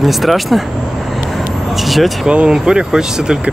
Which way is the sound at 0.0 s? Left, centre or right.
Centre.